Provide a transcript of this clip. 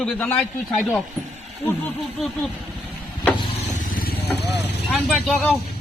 অসুবিধা নাই, তুই সাইড। উঠ উঠ উঠ উঠ উঠ। আন ভাই, দগাও।